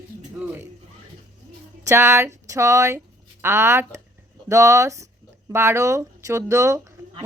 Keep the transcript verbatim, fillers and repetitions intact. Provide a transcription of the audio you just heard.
চার, ছয়, আট, দশ, বারো, চোদ্দো।